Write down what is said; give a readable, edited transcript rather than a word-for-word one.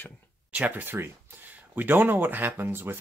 Chapter 3. We don't know what happens with